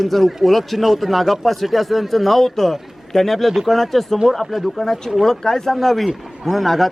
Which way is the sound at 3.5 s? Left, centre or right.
Centre.